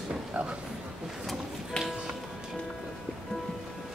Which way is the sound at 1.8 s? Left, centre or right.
Centre.